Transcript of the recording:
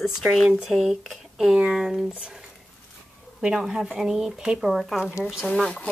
A stray intake, and we don't have any paperwork on her, so I'm not quite